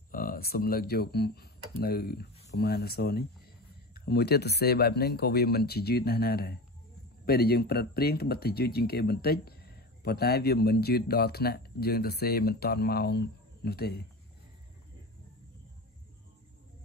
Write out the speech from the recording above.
សូមលើកយកនៅប្រមាណអក្សរនេះមួយទៀត។ ទៅសេបែបនេះក៏វាមិនជាយឺតណាស់ណាដែរ ពេលដែលយើងប្រឹតព្រៀងត្បិតតែយឺតជាងគេបន្តិច ប៉ុន្តែវាមិនយឺតដល់ថ្នាក់យើងទៅសេមិនតាន់ម៉ោងនោះទេ។